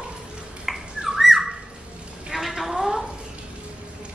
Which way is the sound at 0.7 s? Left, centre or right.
Centre.